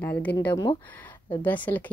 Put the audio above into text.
ግን ደግሞ በስልክ።